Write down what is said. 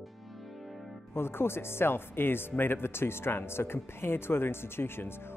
Well, the course itself is made up of the two strands, so compared to other institutions,